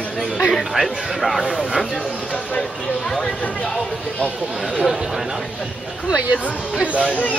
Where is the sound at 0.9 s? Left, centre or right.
Right.